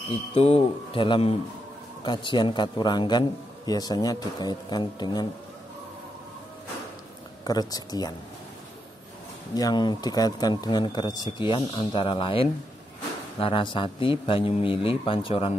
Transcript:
Itu dalam kajian katuranggan biasanya dikaitkan dengan kerejekian. Yang dikaitkan dengan kerejekian antara lain Larasati, Banyumili, Pancoran